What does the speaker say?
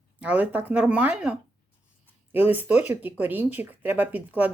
Але так нормально. І листочок, і корінчик треба підкладати.